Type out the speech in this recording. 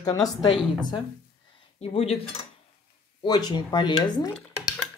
Настоится и будет очень полезный.